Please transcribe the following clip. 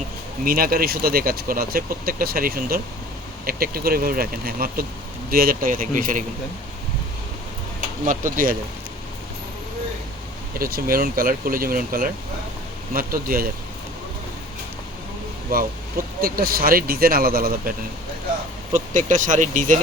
মিনাকারি সুতা দিয়ে কাজ করা আছে। প্রত্যেকটা শাড়ি সুন্দর। একটা একটা করে এভাবে রাখেন। হ্যাঁ, মাত্র 2000 টাকা থাকবে এই শাড়িগুলো, মাত্র 2000। এটা হচ্ছে মেরুন কালার, কলেজে মেরুন কালার, মাত্র 2000। ওয়াও, প্রত্যেকটা শাড়ির ডিজাইন আলাদা আলাদা প্যাটার্ন, প্রত্যেকটা শাড়ির ডিজাইন।